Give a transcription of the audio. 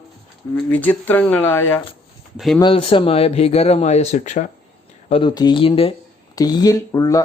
വിചിത്രങ്ങളായ ഭീമത്സമായ ഭീകരമായ ശിക്ഷ, അത് തീയിൽ ഉള്ള.